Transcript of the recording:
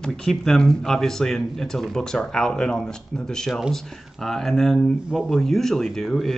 We keep them, obviously, until the books are out and on the shelves. And then what we'll usually do